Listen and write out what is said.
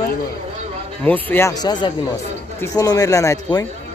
Mos yaxshi, azabli mos. Telefon nomerlarini aytib qo'ying.